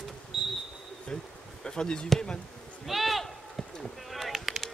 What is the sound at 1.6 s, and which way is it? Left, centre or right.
Speech, centre.